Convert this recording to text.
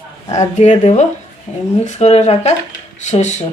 আর দিয়ে দেব মিক্স করে রাখা শস্য।